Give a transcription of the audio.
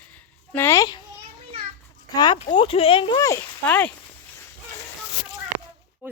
ไหน ครับโอ้ถือเองด้วย ไป